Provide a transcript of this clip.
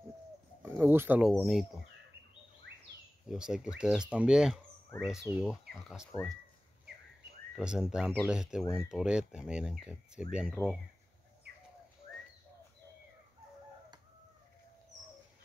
A mí me gusta lo bonito. Yo sé que ustedes también, por eso yo acá estoy presentándoles este buen torete. Miren que es bien rojo.